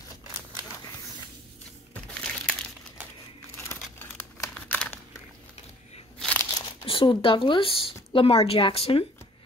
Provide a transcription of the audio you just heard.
Rasul Douglas, Lamar Jackson.